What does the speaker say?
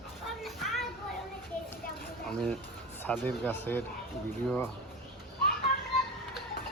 আমি ছাদের গাছের ভিডিও।